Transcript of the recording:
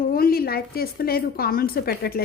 Only like చేస్తలేదు, comments పెట్టట్లేదు.